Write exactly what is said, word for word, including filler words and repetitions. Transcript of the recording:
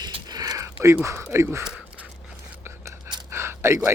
아이고, 아이고. 아이고.